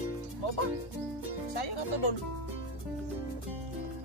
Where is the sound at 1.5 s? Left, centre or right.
Left.